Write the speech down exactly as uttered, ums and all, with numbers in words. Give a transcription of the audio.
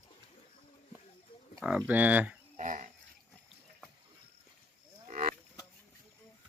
આપણે.